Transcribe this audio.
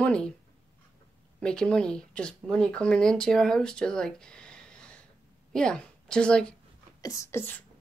Money. Making money. Just money coming into your house, just like, yeah, just like, it's.